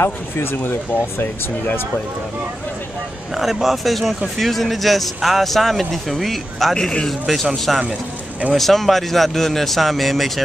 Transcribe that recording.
How confusing were their ball fakes when you guys played them? Nah, the ball fakes weren't confusing. It's just our assignment defense. Our defense is based on assignments. And when somebody's not doing their assignment, it makes